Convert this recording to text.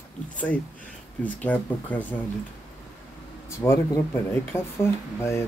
Sein. Das glaubt man keine Sau nicht. Jetzt war er grad beim Einkaufen, weil